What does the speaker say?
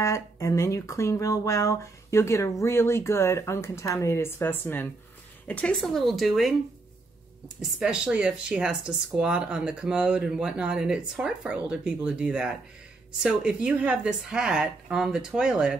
And then you clean real well, you'll get a really good uncontaminated specimen. It takes a little doing, especially if she has to squat on the commode and whatnot, and it's hard for older people to do that. So if you have this hat on the toilet,